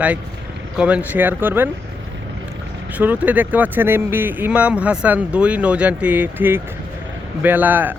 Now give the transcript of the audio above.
Like, comment, share করবেন। শুরুতেই দেখতে পাচ্ছেন এমবি ইমাম হাসান 2 নৌযানটি ঠিক বেলা